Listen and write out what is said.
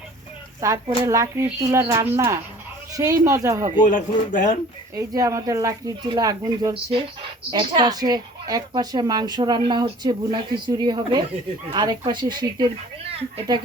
তারপরে লাকড়ির চুলার রান্না সেই মজা হবে। কই লাগছিল দেখেন। এই যে আমাদের লাকড়ির চুলা আগুন জ্বলছে, এক পাশে মাংস রান্না হচ্ছে, ভুনা খিচুড়ি হবে, আর এক পাশে শীতের এটাকে।